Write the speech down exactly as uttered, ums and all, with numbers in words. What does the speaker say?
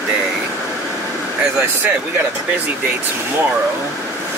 Day. As I said, we got a busy day tomorrow.